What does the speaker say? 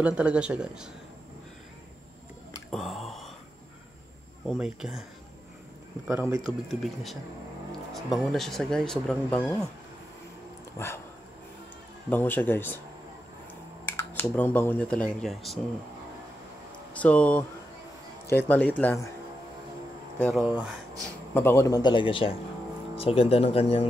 Lang talaga siya, guys. Oh. Oh my God. Parang may tubig-tubig na siya. So, bango na siya sa guys. Sobrang bango. Wow. Bango siya, guys. Sobrang bango niya talaga, guys. So, kahit maliit lang, pero mabango naman talaga siya. So, ganda ng kanyang